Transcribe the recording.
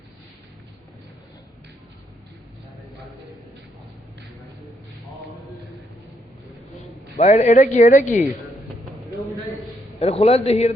ভাই এটা কি, এটা কি? এটা খোলা দেখি।